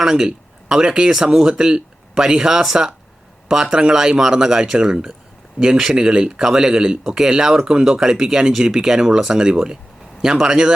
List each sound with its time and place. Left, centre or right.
0.0 s speech: centre